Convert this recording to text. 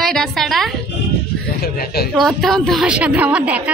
এই রাস্তাটা প্রথম তোমার সাথে আমার দেখা।